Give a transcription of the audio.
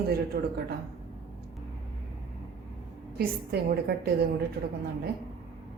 മുന്തിരി ഇട്ട് കൊടുക്കട്ടോ. പിസ്തയും കൂടി കട്ട് ചെയ്തും കൂടി ഇട്ട് കൊടുക്കുന്നുണ്ട്.